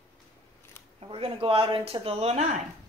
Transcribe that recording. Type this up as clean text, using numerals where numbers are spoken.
And we're going to go out into the lanai.